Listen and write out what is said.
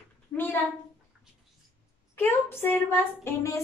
Mira, ¿qué observas en